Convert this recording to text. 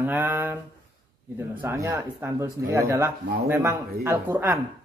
Gitu loh. Soalnya Istanbul sendiri adalah memang Al-Quran.